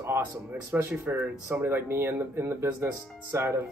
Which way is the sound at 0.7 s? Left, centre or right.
Right.